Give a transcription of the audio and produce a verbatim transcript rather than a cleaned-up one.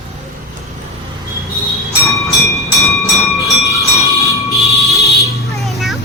করে নাও।